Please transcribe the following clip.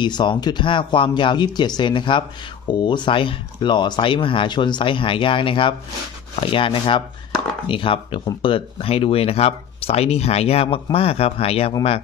2.5 ความยาว 27 เซนนะครับโอ้ไซส์หล่อไซส์มหาชนไซส์หายากนะครับขออนุญาตนะครับ นี่ครับเดี๋ยวผมเปิดให้ดูเลยนะครับไซส์นี้หายากมากๆครับหายากมากๆ